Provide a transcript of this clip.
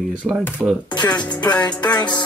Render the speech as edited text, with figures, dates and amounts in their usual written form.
It's like, fuck. Catch the plane, thanks.